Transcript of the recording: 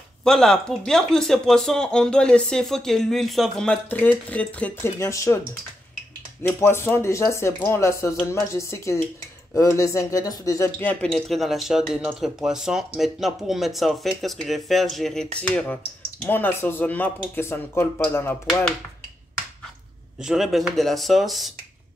Voilà, pour bien cuire ces poissons, on doit laisser, il faut que l'huile soit vraiment très, très, très, très bien chaude. Les poissons, déjà, c'est bon, l'assaisonnement, je sais que les ingrédients sont déjà bien pénétrés dans la chair de notre poisson. Maintenant, pour mettre ça au fait, qu'est-ce que je vais faire? Je retire mon assaisonnement pour que ça ne colle pas dans la poêle. J'aurai besoin de la sauce.